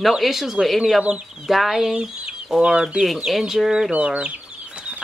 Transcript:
No issues with any of them dying or being injured or